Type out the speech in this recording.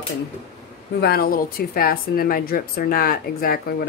And move on a little too fast, and then my drips are not exactly what